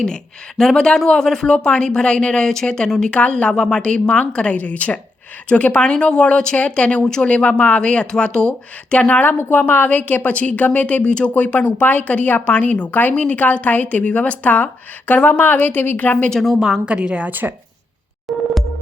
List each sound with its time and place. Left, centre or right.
0.6 s a woman's voice: centre; by 16.3 s left
16.3 s a woman's voice: centre
16.9 s a woman's voice: centre
18.3 s a sound: centre